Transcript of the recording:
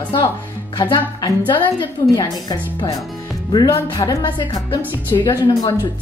가장 안전한 제품이 아닐까 싶어요. 물론 다른 맛을 가끔씩 즐겨주는 건 좋지만